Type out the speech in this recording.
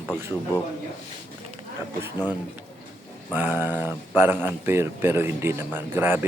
Pagsubok. Tapos nun, parang unfair pero hindi naman. Grabe.